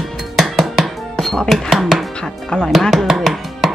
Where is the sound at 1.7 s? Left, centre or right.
Centre.